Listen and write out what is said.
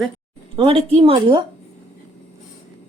আমার এটা কি মাছ গো?